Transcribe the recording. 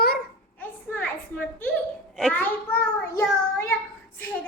X small T. X. Y yo yo.